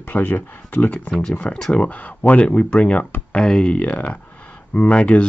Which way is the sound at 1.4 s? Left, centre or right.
Left.